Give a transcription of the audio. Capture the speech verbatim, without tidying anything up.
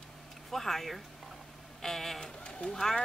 For hire. And who hired?